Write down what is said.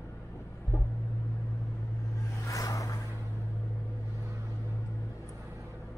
(no speech)